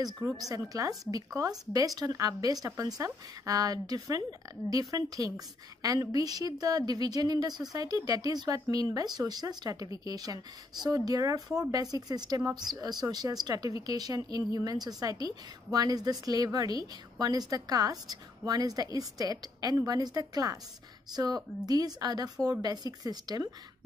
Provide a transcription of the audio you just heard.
Groups and class because based upon some different things, and we see the division in the society. That is what mean by social stratification. So there are four basic system of social stratification in human society. One is the slavery, one is the caste, one is the estate, and one is the class. So these are the four basic system.